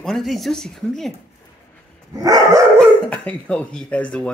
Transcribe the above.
One of these, Zeusy, come here. I know he has the one.